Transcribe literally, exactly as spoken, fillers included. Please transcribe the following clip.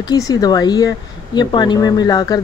हल्की सी दवाई है, ये पानी में मिलाकर।